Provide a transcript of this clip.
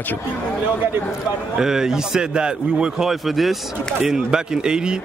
He said that we work hard for this back in Haiti.